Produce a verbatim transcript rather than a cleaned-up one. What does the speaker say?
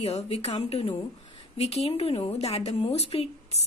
Here we come to know, we came to know that the most